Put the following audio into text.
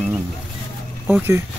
Ok.